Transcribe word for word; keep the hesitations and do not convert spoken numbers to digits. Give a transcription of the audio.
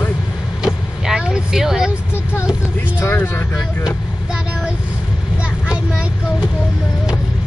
Yeah, I can feel it. Supposed to tell Sophia These tires aren't that I, good. That I was that I might go home early.